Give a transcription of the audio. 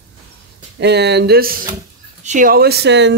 And this, she always sends